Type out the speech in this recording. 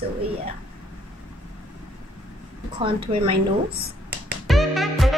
So yeah. Contour my nose.